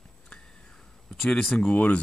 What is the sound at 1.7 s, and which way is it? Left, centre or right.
Speech, left.